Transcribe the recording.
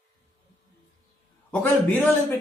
ఒకవేళ బీరువాలో.